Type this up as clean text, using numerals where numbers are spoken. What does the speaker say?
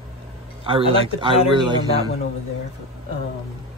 I really like that one over there.